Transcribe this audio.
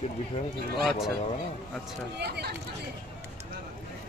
বিষয়। আচ্ছা আচ্ছা।